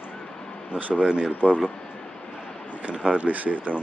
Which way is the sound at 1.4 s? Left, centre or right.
Left.